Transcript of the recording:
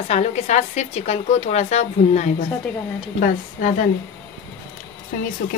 मसालों के साथ सिर्फ चिकन को थोड़ा सा भूनना है बस, सौते करना है, ठीक है। बस ज़्यादा नहीं। इसमें सूखे।